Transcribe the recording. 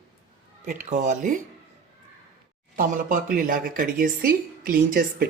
పెట్టుకోవాలి. తమలపాకులు ఇలాగ కడిగేసి క్లీన్ చేసి.